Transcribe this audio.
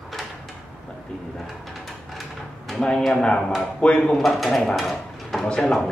Vặn ti này ra. Nếu mà anh em nào mà quên không vặn cái này vào thì nó sẽ lỏng.